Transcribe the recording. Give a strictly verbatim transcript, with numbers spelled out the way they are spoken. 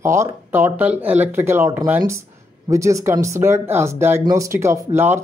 Or total electrical alternans, which is considered as diagnostic of large.